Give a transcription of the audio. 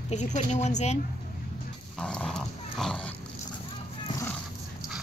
Did you put new ones in?